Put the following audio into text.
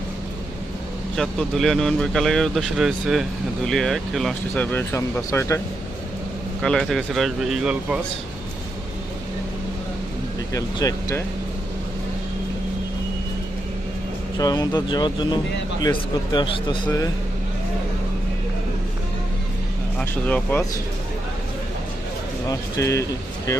চাঁদপুর ধুলিয়া নুয়ানপুর কালাইয়ের উদ্দেশ্যে রয়েছে ধুলিয়া 1, লঞ্চটি ছাড়বে সন্ধ্যা 6টায়। কালাইয়া থেকে ছেড়ে আসবে ইগল 5 বিকেল 4টায়। চরমন্তাজ যাওয়ার জন্য প্লেস করতে আসতেছে আসা যাওয়া 5, লঞ্চটি।